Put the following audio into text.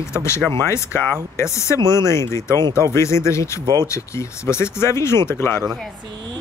Que tá pra chegar mais carro essa semana ainda. Então talvez ainda a gente volte aqui. Se vocês quiserem vir junto, é claro, né? Sim.